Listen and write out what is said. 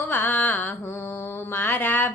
વાહો મારા.